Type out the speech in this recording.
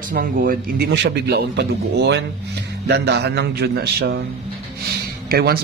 Manggod, hindi mo siya biglaon padugoon. Dandahan lang jud na siya. Kay once.